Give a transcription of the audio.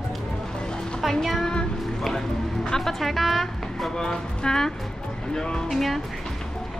아빠 안녕. 아빠 잘 가. 가봐. 아. 안녕. 안녕.